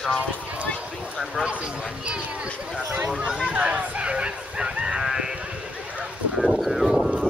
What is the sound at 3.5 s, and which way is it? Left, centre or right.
Honk, right.